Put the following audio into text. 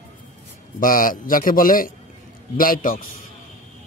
বা যাকে বলে ব্লাইটক্স।